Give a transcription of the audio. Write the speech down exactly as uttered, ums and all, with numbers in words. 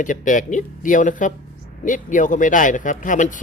มันจะแตกนิดเดียวนะครับ นิดเดียวก็ไม่ได้นะครับ ถ้ามัน